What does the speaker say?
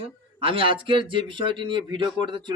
আমি আজকের যে বিষয়টি নিয়ে ভিডিও করতে।